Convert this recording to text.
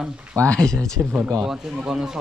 Wow, chết một con. Chết một con.